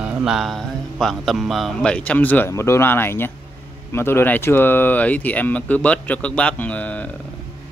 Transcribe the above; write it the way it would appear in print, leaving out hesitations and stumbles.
Là khoảng tầm 750 một đôi loa này nhé. Mà tôi đôi này chưa ấy thì em cứ bớt cho các bác.